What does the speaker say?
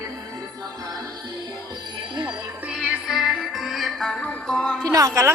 พี่น้องกำลัง